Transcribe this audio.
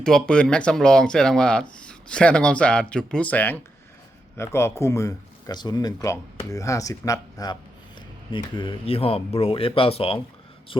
ตัวปืนแม็กสำรองแส้ทำความสะอาดจุกพลุแสง แล้วก็คู่มือกระสุน 1 กล่องหรือ 50 นัดนะครับ นี่คือยี่ห้อ Bro F92